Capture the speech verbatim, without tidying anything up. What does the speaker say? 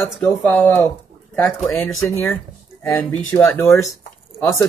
Let's go follow Tactical Anderson here and Bishu Outdoors. Also,